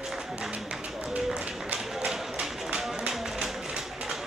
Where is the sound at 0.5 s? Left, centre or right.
Right.